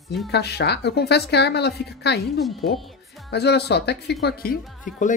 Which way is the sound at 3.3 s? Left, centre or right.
Left.